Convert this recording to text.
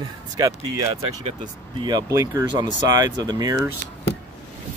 It's actually got the blinkers on the sides of the mirrors.